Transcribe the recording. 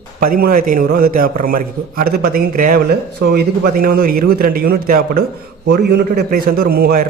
13,500 வந்து தேவைப்படுற மாதிரி இருக்கும். அடுத்து பார்த்தீங்கன்னா கிரேவல். ஸோ இதுக்கு பார்த்தீங்கன்னா வந்து ஒரு 22 யூனிட் தேவைப்படும். ஒரு யூனிட்டோட ப்ரைஸ் வந்து ஒரு 3000.